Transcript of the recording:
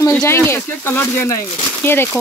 मिल जाएंगे। इसके colour design आएंगे। ये देखो।